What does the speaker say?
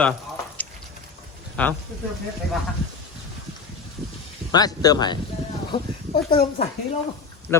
เอา มาสิเติมให้ ไปเติมใส่แล้ว แล้ว